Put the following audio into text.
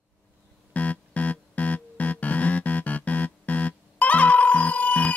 (no speech)